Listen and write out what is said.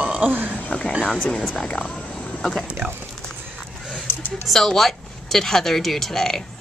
Okay, now I'm zooming this back out. Okay, go. So what did Heather do today?